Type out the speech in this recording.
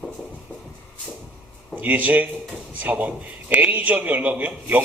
예제 4번. A점이 얼마고요?